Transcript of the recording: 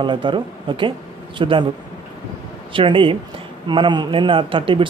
అవుతారు. ఓకే, చూద్దాం. చూడండి, మనం నిన్న 30 బిట్స్.